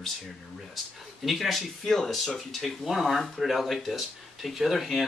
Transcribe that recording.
Here in your wrist. And you can actually feel this. So if you take one arm, put it out like this, take your other hand.